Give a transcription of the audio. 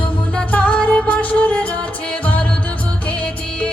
যমুনা তার বাসর রচে বারুদ বুকে দিয়ে।